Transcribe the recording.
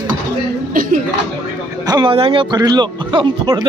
हम आ जाएंगे, आप खरीद लो, हम फोड़।